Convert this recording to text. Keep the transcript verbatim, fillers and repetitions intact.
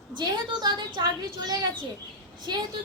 যেহেতু তাদের চাকরি চলে গেছে, সেহেতু।